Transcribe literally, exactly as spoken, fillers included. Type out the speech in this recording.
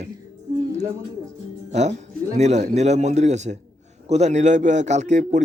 হ্যাঁ, নিলয়, নিলয় মন্দির গেছে। কোথায় নিলয়? কালকে।